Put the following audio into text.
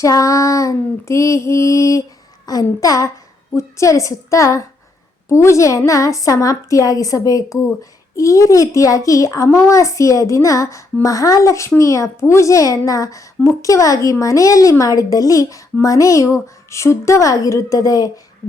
ಶಾಂತಿ ಅಂತ ಉಚ್ಚರಿಸುತ್ತಾ ಪೂಜೆಯನ್ನು ಸಮಾಪ್ತಿಯಾಗಿಸಬೇಕು. ಈ ರೀತಿಯಾಗಿ ಅಮಾವಾಸ್ಯೆಯ ದಿನ ಮಹಾಲಕ್ಷ್ಮಿಯ ಪೂಜೆಯನ್ನು ಮುಖ್ಯವಾಗಿ ಮನೆಯಲ್ಲಿ ಮಾಡಿದ್ದಲ್ಲಿ ಮನೆಯು ಶುದ್ಧವಾಗಿರುತ್ತದೆ.